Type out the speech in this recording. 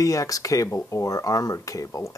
VX cable or armored cable.